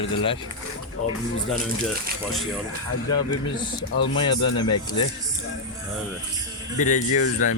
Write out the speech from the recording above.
Verdiler. Abimizden önce başlayalım. Hacı abimiz Almanya'dan emekli. Evet. Birecik'i özlemiş.